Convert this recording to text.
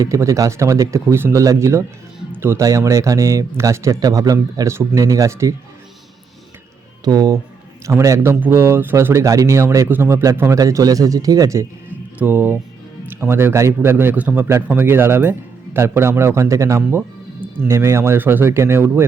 দেখতে পাচ্ছি গাছটা আমার দেখতে খুবই সুন্দর লাগছিল, তো তাই আমরা এখানে গাছটি একটা ভাবলাম একটা শ্যুট নিয়ে নিই গাছটির। তো আমরা একদম পুরো সরাসরি গাড়ি নিয়ে আমরা 21 নম্বর প্ল্যাটফর্মের কাছে চলে এসেছি, ঠিক আছে। তো আমাদের গাড়ি পুরো একদম 21 নম্বর প্ল্যাটফর্মে গিয়ে দাঁড়াবে, তারপরে আমরা ওখান থেকে নামবো, নেমে আমাদের সরাসরি ট্রেনে উঠবো।